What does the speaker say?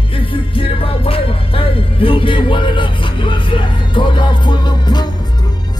If you get in my way, hey, you get one of the. Go y'all full of blue.